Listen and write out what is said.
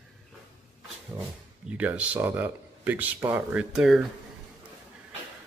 So you guys saw that big spot right there.